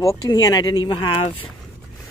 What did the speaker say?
Walked in here and I didn't even have